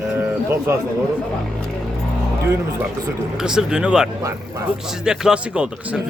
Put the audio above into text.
Top sahasına doğru düğünümüz var, kısır düğünü. Kısır düğünü var. Var, var. Bu sizde klasik oldu kısır.